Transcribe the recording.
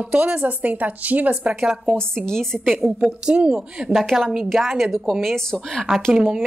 Todas as tentativas para que ela conseguisse ter um pouquinho daquela migalha do começo, aquele momento.